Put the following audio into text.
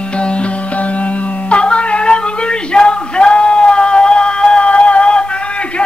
Aman hele bugün şansa.